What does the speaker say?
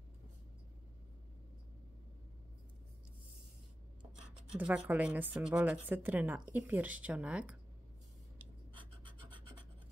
Dwa kolejne symbole, cytryna i pierścionek.